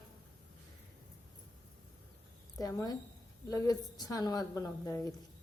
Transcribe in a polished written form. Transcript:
त्यामुळे लगेच छान वात बनवता येते.